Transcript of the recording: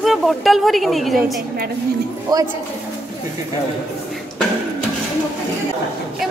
ପୁରା ବଟଲ ଭରିକି ନେଇକି ଯାଉଛି। ଓ ଆଚ୍ଛା।